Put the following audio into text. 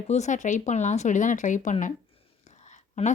புதுசாக ட்ரை பண்ணலாம்னு சொல்லி தான் நான் ட்ரை பண்ணேன். ஆனால்.